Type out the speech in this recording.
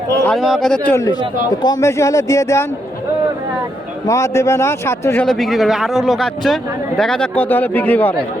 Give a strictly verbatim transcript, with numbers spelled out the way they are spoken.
আর মামার কাছে চল্লিশ। তো কম বেশি হলে দিয়ে দেন। মামা দেবে না, সাতচল্লিশ হলে বিক্রি করবে। আরও লোক আছে, দেখা যাক কত হলে বিক্রি করে।